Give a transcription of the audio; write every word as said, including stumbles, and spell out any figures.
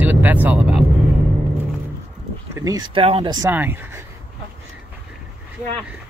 See what that's all about. Denise found a sign. Yeah.